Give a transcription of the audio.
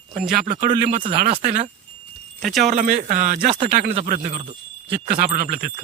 पण जे आपलं कडुलिंबाचं झाड असतंय ना, त्याच्यावरला मी जास्त टाकण्याचा प्रयत्न करतो, जितकं सापडेल आपल्याला तितकं.